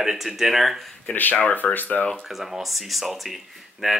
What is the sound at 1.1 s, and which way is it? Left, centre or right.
Speech, left.